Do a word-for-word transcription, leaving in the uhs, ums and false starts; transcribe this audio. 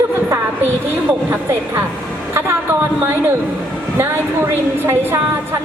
ศึกษาปีที่หกทับเจ็ดค่ะคทากรไม้หนึ่ง นายภูรินทร์ชัยชาติชั้น